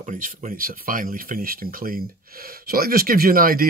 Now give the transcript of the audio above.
When it's finally finished and cleaned. So that just gives you an idea.